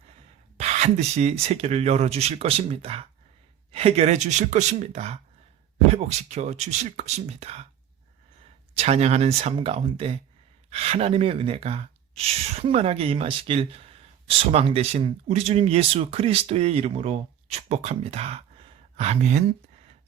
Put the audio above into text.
반드시 세계를 열어주실 것입니다. 해결해 주실 것입니다. 회복시켜 주실 것입니다. 찬양하는 삶 가운데 하나님의 은혜가 충만하게 임하시길 소망 되신 우리 주님 예수 그리스도의 이름으로 축복합니다. 아멘.